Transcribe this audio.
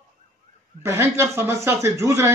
भयंकर समस्या से जूझ रहे।